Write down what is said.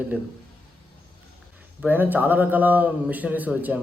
లేదు. ఇప్పుడైనా చాలా రకాల మిషనరీస్ వచ్చాయి.